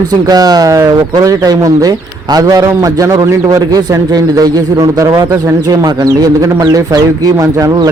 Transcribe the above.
ఇంకా ఒక్కరోజు టైం ఉంది. ఆదివారం మధ్యాహ్నం 2 వరకే సెండ్ చేయండి దయచేసి. 2 తర్వాత సెండ్ చేయమాకండి, ఎందుకంటే మళ్ళీ 5కి మన ఛానల్.